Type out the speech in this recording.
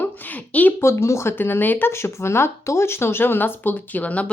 І подмухати на неї так, щоб вона точно вже у нас полетіла.